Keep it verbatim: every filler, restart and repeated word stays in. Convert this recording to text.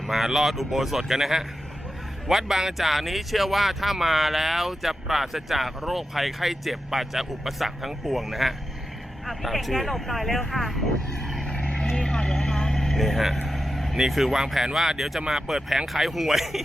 มาลอดอุโบสถกันนะฮะ วัดบางจากนี้เชื่อว่าถ้ามาแล้วจะปราศจากโรคภัยไข้เจ็บปราศจากอุปสรรคทั้งปวงนะฮะ อ่ะพี่เก่งแกหลบหน่อยเร็วค่ะ นี่ค่ะเดี๋ยวนะคะ นี่ฮะ นี่คือวางแผนว่าเดี๋ยวจะมาเปิดแผงขายหวย